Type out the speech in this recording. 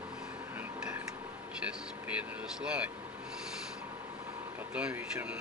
Вот так. Сейчас поеду за Славой. Потом вечером.